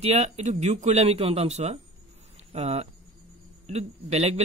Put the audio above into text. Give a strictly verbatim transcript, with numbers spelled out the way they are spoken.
এতিয়া এইটো বিয়োগ কৰিলে আমি কিমান পাম চোৱা। এইটো বেলেগ।